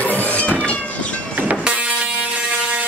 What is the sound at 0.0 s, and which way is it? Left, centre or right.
Cat, left.